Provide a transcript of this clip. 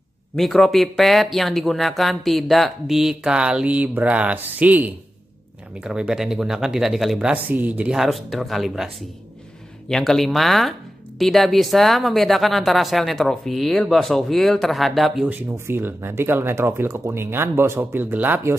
Mikropipet yang digunakan tidak dikalibrasi. Nah, mikropipet yang digunakan tidak dikalibrasi, jadi harus terkalibrasi. Yang kelima, tidak bisa membedakan antara sel neutrofil, basofil terhadap eosinofil. Nanti kalau neutrofil kekuningan, basofil gelap,